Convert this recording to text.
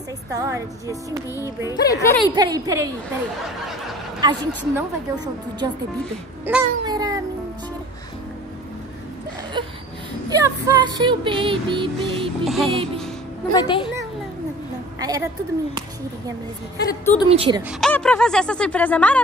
Essa história de Justin Bieber. Peraí. A gente não vai ver o show do Justin Bieber? Não, era mentira. E a faixa e o baby, baby, baby. Não vai ter? Não. Era tudo mentirinha mesmo. Era tudo mentira. É pra fazer essa surpresa maravilhosa.